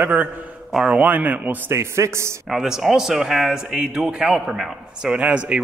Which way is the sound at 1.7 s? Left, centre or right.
Right.